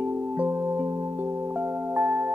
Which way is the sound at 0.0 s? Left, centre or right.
Right.